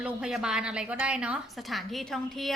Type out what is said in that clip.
โรงพยาบาลอะไรก็ได้เนาะสถานที่ท่องเที่ยว